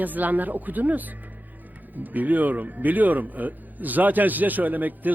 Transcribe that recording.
Yazılanları okudunuz. Biliyorum, biliyorum. Zaten size söylemekte.